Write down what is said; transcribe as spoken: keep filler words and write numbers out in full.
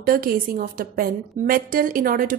Casing of the pen, metal in order to.